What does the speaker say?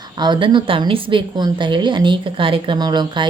ಅದನ್ನು ತಣಿಸಬೇಕು ಅಂತ ಹೇಳಿ ಅನೇಕ ಕಾರ್ಯಕ್ರಮಗಳನ್ನು.